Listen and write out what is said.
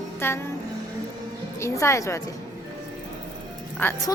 짠. 인사해줘야지. 아, 손.